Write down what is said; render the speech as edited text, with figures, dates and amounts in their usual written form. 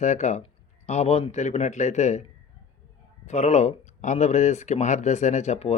శాఖ ఆమోదం తెలిపినట్లయితే త్వరలో ఆంధ్రప్రదేశ్కి మహర్దశ అనే చెప్పవచ్చు.